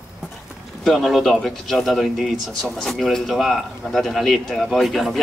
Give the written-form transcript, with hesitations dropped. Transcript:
Però non lo do perché già ho dato l'indirizzo, insomma, se mi volete trovare mandate una lettera, poi piano piano.